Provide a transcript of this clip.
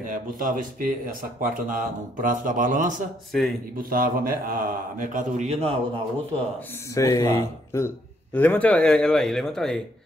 Botava essa quarta no prato da balança. Sei. E botava a mercadoria na outra. Sei. Levanta ela aí, levanta aí.